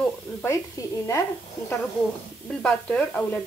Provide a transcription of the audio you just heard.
البيض في اناء نضربوه بال batteur اولا.